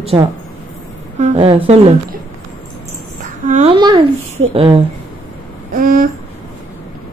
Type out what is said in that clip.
சொல்லு. ஆமா.